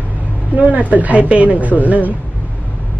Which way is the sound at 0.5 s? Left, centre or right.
Right.